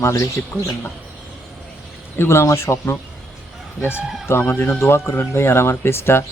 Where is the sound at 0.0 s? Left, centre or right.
Left.